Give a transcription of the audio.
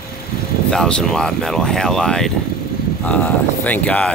1,000 watt metal halide. Thank God.